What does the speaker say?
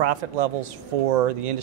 Profit levels for the industry.